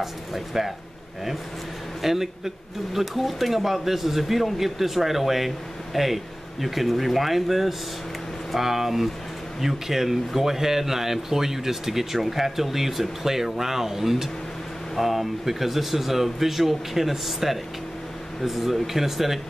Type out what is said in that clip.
Like that. Okay. And the cool thing about this is if you don't get this right away, hey, you can rewind this. You can go ahead, and I implore you just to get your own cattail leaves and play around, because this is a visual kinesthetic. This is a kinesthetic.